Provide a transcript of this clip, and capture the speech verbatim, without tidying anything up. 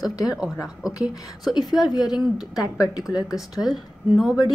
Of their aura. Okay, so if you are wearing that particular crystal, nobody.